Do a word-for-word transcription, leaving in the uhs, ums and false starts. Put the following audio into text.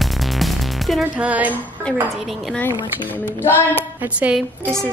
Dinner time. Everyone's eating and I am watching my movie. Done. I'd say this is